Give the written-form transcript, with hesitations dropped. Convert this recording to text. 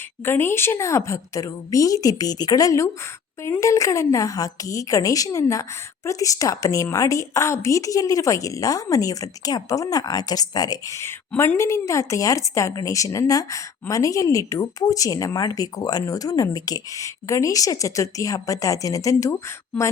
ಗಣೇಶನ ಭಕ್ತರು ಬೀದಿ ಬೀದಿಗಳಲ್ಲೂ ಪೆಂಡಲ್ಗಳನ್ನು ಹಾಕಿ ಗಣೇಶನನ್ನು ಪ್ರತಿಷ್ಠಾಪನೆ ಮಾಡಿ ಆ ಬೀದಿಯಲ್ಲಿರುವ ಎಲ್ಲ ಮನೆಯವರೊಂದಿಗೆ ಹಬ್ಬವನ್ನು ಆಚರಿಸ್ತಾರೆ. ಮಣ್ಣಿನಿಂದ ತಯಾರಿಸಿದ ಗಣೇಶನನ್ನು ಮನೆಯಲ್ಲಿಟ್ಟು ಪೂಜೆಯನ್ನು ಮಾಡಬೇಕು ಅನ್ನೋದು ನಂಬಿಕೆ. ಗಣೇಶ ಚತುರ್ಥಿ ಹಬ್ಬದ ದಿನದಂದು.